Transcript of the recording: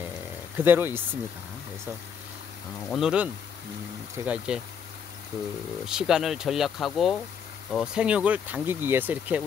그대로 있습니다. 그래서 오늘은 제가 이제 그 시간을 절약하고 생육을 당기기 위해서 이렇게.